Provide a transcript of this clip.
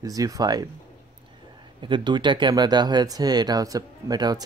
G5। এখানে দুইটা ক্যামেরা দেওয়া হয়েছে, এটা হচ্ছে।